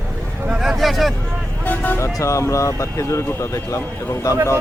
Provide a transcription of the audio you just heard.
আচ্ছা, আমরা তার খেজুরের গুড়টা দেখলাম এবং দামটাও।